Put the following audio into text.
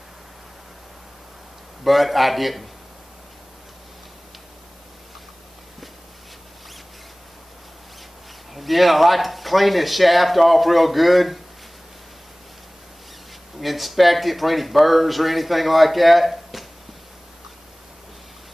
But I didn't. Again, I like to clean this shaft off real good. Inspect it for any burrs or anything like that.